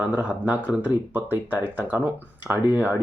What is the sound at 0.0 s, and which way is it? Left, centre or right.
Speech, centre.